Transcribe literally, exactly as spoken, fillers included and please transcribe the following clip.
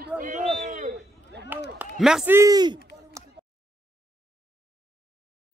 Merci.